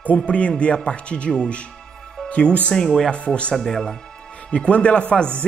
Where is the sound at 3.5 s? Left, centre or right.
Centre.